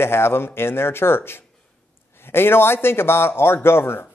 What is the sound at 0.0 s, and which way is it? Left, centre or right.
A man's voice, left.